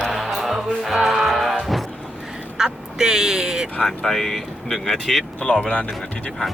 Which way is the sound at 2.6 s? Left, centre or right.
Centre.